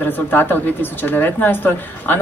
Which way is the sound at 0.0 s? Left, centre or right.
Left.